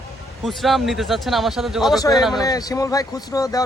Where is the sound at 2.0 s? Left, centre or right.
Centre.